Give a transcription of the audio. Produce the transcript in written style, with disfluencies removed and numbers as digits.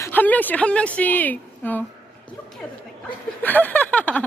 한 명씩 한 명씩. 어. 이렇게 해야 된다니까.